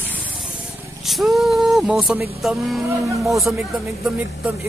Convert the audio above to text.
छु, मौसम एकदम, मौसम एकदम, एकदम, एकदम।